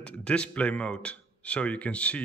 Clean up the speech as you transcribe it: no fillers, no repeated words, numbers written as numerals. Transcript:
Display mode, so you can see